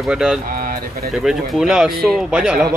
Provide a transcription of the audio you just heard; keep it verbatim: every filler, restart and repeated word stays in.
Daripada Ah, daripada, daripada Jepun lah. So banyaklah.